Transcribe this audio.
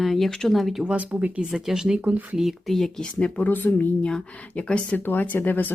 Якщо навіть у вас був якийсь затяжний конфлікт, якісь непорозуміння, якась ситуація, де ви